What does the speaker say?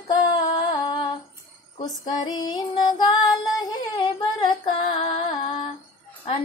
का, कुस्करीन गाल हे बर का.